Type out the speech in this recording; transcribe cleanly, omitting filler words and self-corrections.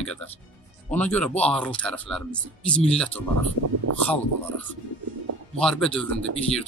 Qədər. Ona görə bu ağrılı tərəflərimizdir. Biz millət olaraq, xalq olaraq müharibə dövründə bir yerdə.